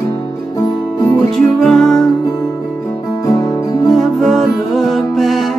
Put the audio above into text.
Would you run? Never look back.